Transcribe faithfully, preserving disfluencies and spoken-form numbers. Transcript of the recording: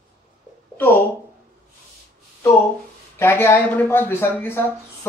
तो तो क्या क्या आए अपने पास विसर्ग के साथ?